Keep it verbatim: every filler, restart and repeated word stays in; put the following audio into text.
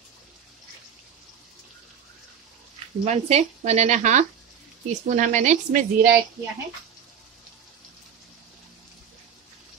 One से one and half teaspoon हम मैंने इसमें ज़ीरा ऐड किया है।